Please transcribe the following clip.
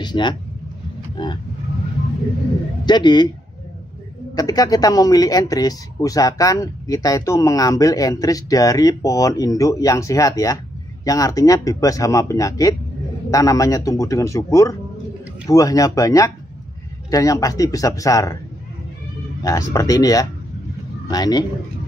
Nah, jadi ketika kita memilih entris, usahakan kita itu mengambil entris dari pohon induk yang sehat ya, yang artinya bebas hama penyakit, tanamannya tumbuh dengan subur, buahnya banyak, dan yang pasti besar-besar. Nah, seperti ini ya. Nah, ini.